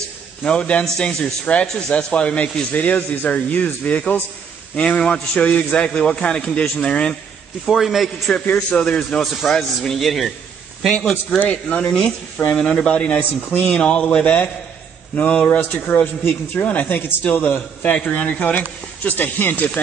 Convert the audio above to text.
No dents, stings, or scratches. That's why we make these videos. These are used vehicles, and we want to show you exactly what kind of condition they're in before you make your trip here, so there's no surprises when you get here. Paint looks great, and underneath, frame and underbody nice and clean all the way back. No rust or corrosion peeking through, and I think it's still the factory undercoating. Just a hint, if